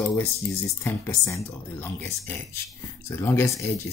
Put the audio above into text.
Always uses 10% of the longest edge. So the longest edge is